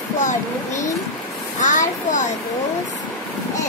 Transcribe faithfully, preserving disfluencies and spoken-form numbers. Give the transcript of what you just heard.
For queen, R for rose,